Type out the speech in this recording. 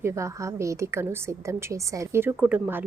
వివాహ వేదికను సిద్ధం చేశారు. ఇరు కుటుంబాలు.